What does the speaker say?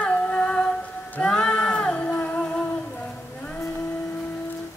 La la la la.